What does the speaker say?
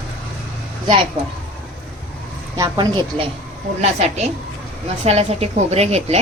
जायफळ हे आपण घेतलं आहे पुरणासाठी. मसाल्यासाठी खोबरे घेतले.